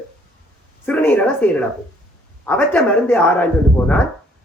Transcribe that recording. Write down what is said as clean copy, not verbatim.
சிறுநீரக செயலிழப்பு. அவற்றை மருந்தை ஆராய்ந்து கொண்டு போனால்.